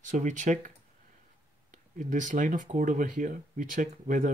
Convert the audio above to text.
So we check in this line of code over here, we check whether